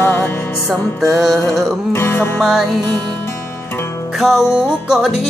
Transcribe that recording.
ซ้ำเติมทำไม เขาก็ดี